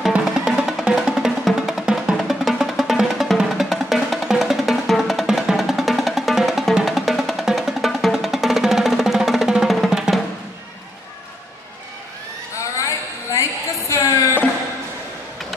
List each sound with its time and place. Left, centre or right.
0.5 s music: centre
9.8 s drum: centre
12.5 s a sound: left